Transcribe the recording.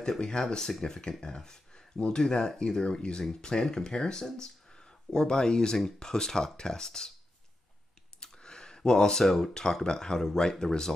That we have a significant F. And we'll do that either using planned comparisons or by using post hoc tests. We'll also talk about how to write the results.